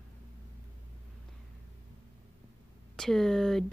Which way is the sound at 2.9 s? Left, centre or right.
Centre.